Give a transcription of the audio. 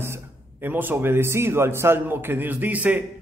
Hemos obedecido al salmo que nos dice: